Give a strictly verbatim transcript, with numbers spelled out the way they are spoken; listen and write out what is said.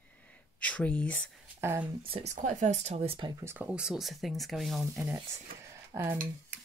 trees. Um, so it's quite versatile, this paper. It's got all sorts of things going on in it. Um,